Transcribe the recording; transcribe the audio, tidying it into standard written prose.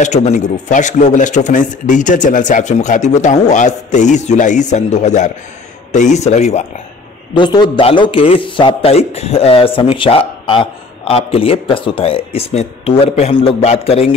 Astro Money Guru first global astro finance digital channel से आपसे मुखातिब होता हूं। आज 23 जुलाई सन 2023 रविवार। दोस्तों, दालों के साप्ताहिक समीक्षा आपके लिए प्रस्तुत है। इसमें तुअर पे हम लोग बात करेंगे।